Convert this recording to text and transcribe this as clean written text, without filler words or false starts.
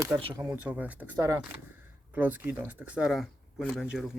Tarcze hamulcowe z Textara, klocki idą z Textara, płyn będzie również.